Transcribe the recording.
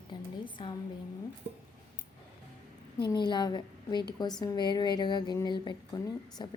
అండి సాంబియ్యము. నేను ఇలా వీటి కోసం వేరువేరుగా గిన్నెలు పెట్టుకొని సపరేట్.